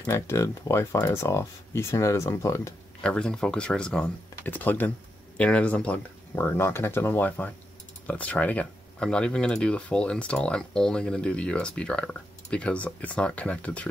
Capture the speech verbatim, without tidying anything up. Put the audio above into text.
Connected, Wi-Fi is off, Ethernet is unplugged, everything Focusrite is gone. It's plugged in, internet is unplugged, we're not connected on Wi-Fi. Let's try it again. I'm not even gonna do the full install, I'm only gonna do the U S B driver because it's not connected through.